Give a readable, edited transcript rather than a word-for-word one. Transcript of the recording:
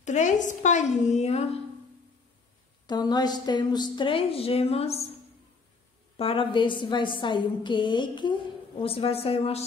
Três palhinhas. Então, nós temos três gemas para ver se vai sair um cake ou se vai sair uma.